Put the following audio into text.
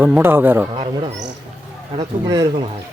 মোটা হবে আরো। আর মোটা হবে। এটা তো মানে এরকম হয়।